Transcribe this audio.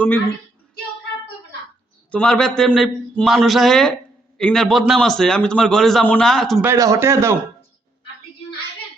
তুমি কেউ খারাপ করবে না। তোমার বেতে এমনি মানুষ আহে, এগনার বদনাম আছে। আমি তোমার ঘরে যাবো না, তুমি বাইরে হটে দাও। আপনি কি এখন আইবেন?